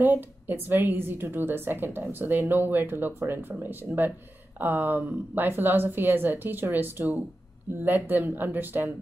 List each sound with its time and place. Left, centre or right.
0.0 s a woman's voice: right